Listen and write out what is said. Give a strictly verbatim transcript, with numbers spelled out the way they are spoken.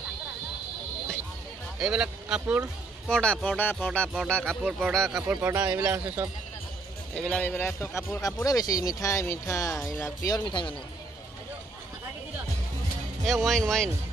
এইবিলাক কাপোৰ, পৰ্দা, পৰ্দা, পৰ্দা, পৰ্দা, কাপোৰ, পৰ্দা, কাপোৰ, পৰ্দা, এইবিলাক আছে চব। এইবিলাক এইবিলাক চব কাপোৰ, কাপোৰে বেছি। মিঠাই, মিঠাই, এইবিলাক পিয়ৰ মিঠাই মানে। এই ৱাইন, ৱাইন।